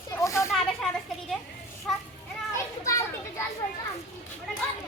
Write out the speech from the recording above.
ওটা ওটা আবেশ আবেশকে দিয়ে দে। একটু বালতিতে জল ভরলাম।